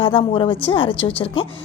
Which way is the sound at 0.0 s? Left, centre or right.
Left.